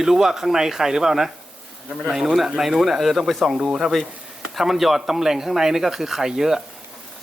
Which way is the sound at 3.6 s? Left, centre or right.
Centre.